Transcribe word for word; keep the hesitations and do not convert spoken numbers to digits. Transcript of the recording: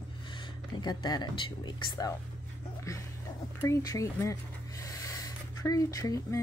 I got that at two weeks though. Pre-treatment, pre-treatment.